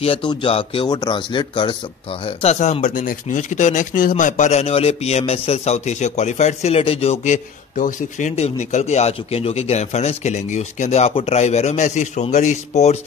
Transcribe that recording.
है तो जाके वो ट्रांसलेट कर सकता है। साथ साथ हम बढ़ते हैं नेक्स्ट न्यूज की। तो नेक्स्ट न्यूज हमारे पास रहने वाले PMSL south Asia qualified से रिलेटेड, जो कि टॉप 16 टीम्स निकल के आ चुके हैं जो कि ग्रैंड फाइनल्स खेलेंगी। उसके अंदर आपको ट्राई वेरो Messi, stronger sports,